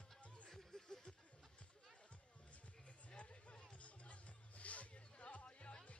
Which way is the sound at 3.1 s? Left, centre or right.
Left.